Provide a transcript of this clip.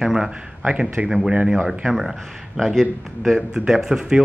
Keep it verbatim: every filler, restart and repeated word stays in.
Camera, I can take them with any other camera. Like it, the, the depth of field.